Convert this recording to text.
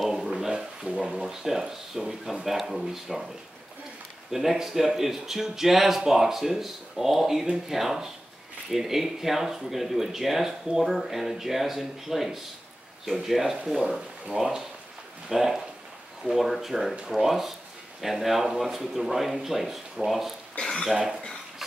Over left, 4 more steps. So we come back where we started. The next step is 2 jazz boxes, all even counts. In 8 counts, we're going to do a jazz quarter and a jazz in place. So jazz quarter, cross, back, quarter turn, cross, and now once with the right in place, cross, back,